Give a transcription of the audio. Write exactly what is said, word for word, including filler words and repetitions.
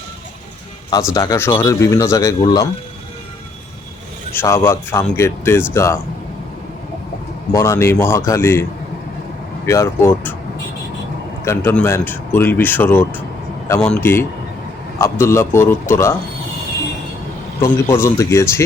আজ ঢাকা শহরের বিভিন্ন জায়গায় ঘুরলাম। Shahbag, Farmgate, Tejgaon, Banani, Mohakhali, airport, cantonment, Kuril Bishwa road, এমনকি আবদুল্লাপুর, উত্তরা, টঙ্গী পর্যন্ত গিয়েছি।